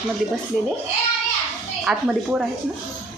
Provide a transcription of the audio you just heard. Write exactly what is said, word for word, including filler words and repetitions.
मध्ये बसलेले आतमध्ये पोर आहेत ना.